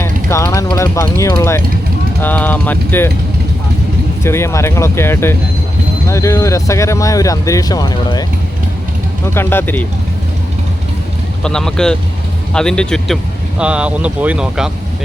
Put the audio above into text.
കാണാൻ വളരെ ഭംഗിയുള്ള മറ്റ് ചെറിയ മരങ്ങളൊക്കെ ആയിട്ട് ഒരു രസകരമായ ഒരു അന്തരീക്ഷമാണ് ഇവിടെ. നമുക്ക് കണ്ടാൽ തിരിയും. അപ്പം നമുക്ക് അതിന്റെ ചുറ്റും ഒന്ന് പോയി നോക്കാം.